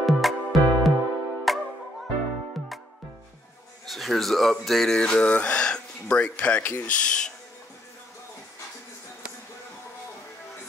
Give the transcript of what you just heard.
So here's the updated brake package.